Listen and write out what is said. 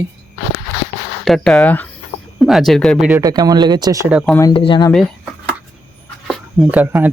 Tata. আজকের ভিডিওটা কেমন লেগেছে সেটা কমেন্টে জানাবে। আমি কারখানায়।